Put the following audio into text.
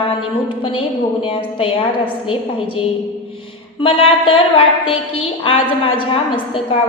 निमूटपणे भोगण्यास तयार असले पाहिजे. मला तर वाटते की आज माझ्या मस्तकावर.